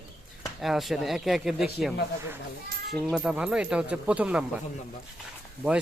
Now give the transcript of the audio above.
আসেন, একে একে দেখি আমরা। মাথা খুব ভালো। শিং মাথা ভালো। এটা হচ্ছে প্রথম নাম্বার। প্রথম নাম্বার। বয়স।